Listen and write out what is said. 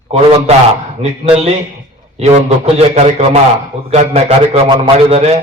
ಕೊಡುವಂತ ನಿಟ್ಟಿನಲ್ಲಿ ಈ ಒಂದು ಪೂಜೆ ಕಾರ್ಯಕ್ರಮ, ಉದ್ಘಾಟನೆ ಕಾರ್ಯಕ್ರಮವನ್ನು ಮಾಡಿದ್ದಾರೆ.